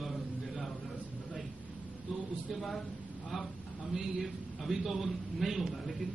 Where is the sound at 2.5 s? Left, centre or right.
Centre.